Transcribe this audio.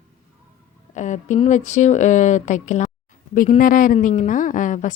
பின் வச்சு தைக்கலாம். பிகினராக இருந்தீங்கன்னா ஃபஸ்ட்.